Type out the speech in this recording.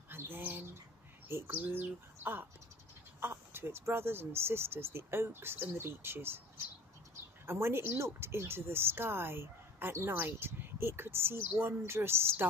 And then it grew up, up to its brothers and sisters, the oaks and the beeches. And when it looked into the sky at night, it could see wondrous stars.